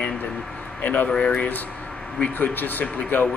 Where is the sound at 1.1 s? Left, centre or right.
Left.